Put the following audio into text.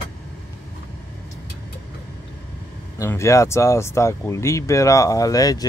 În viața asta cu libera alegere.